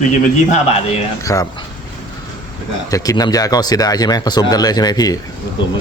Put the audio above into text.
จริงๆมัน25 บาทเองนะครับ ครับ แล้วก็ จะกินน้ำยาก็เสียดายใช่ไหมผสมกันเลยใช่ไหมพี่ ผสม